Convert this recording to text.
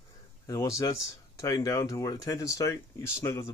And once that's tightened down to where the tension's tight, you snug up the